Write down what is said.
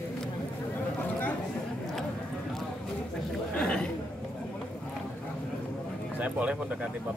Saya boleh mendekati Bapak.